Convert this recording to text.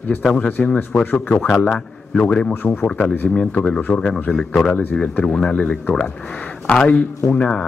Y estamos haciendo un esfuerzo que ojalá logremos un fortalecimiento de los órganos electorales y del Tribunal Electoral. Hay una